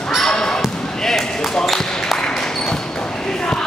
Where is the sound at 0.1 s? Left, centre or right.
Centre.